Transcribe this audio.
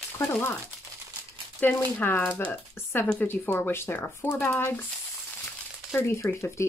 Quite a lot. Then we have 754, which there are 4 bags, 33.50.